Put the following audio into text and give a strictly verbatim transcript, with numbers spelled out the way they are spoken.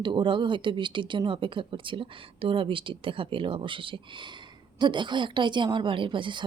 কিন্তু ওরাও হয়তো বৃষ্টির জন্য অপেক্ষা করছিল, তো ওরা বৃষ্টির দেখা পেলো অবশেষে। তো দেখো একটাই যে আমার বাড়ির পাশে।